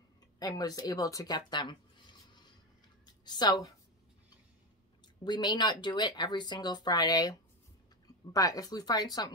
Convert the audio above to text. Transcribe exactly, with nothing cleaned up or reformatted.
and was able to get them. So we may not do it every single Friday, but if we find something